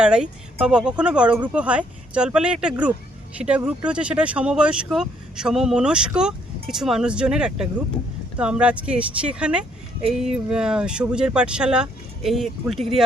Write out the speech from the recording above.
দাঁড়াই বা কখনো বড় গ্রুপও হয়। জলপালাই একটা গ্রুপ, সেটা গ্রুপটা হচ্ছে সেটা সমবয়স্ক সমমনস্ক কিছু মানুষজনের একটা গ্রুপ। তো আমরা আজকে এসছি এখানে এই সবুজের পাঠশালা, এই কুলটিকরি।